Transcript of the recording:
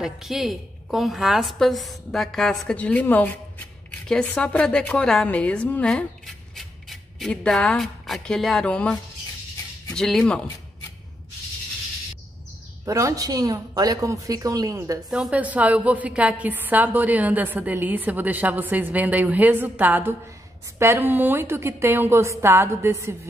Aqui com raspas da casca de limão, que é só para decorar mesmo, né? E dar aquele aroma de limão. Prontinho, olha como ficam lindas. Então, pessoal, eu vou ficar aqui saboreando essa delícia, vou deixar vocês vendo aí o resultado. Espero muito que tenham gostado desse vídeo.